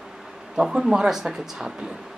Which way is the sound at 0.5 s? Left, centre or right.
Centre.